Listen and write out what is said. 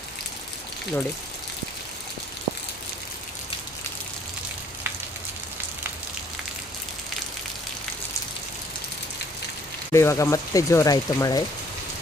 ನೋಡಿ. ಇವಾಗ ಮತ್ತೆ ಜೋರಾಯಿತು ಮಳೆ.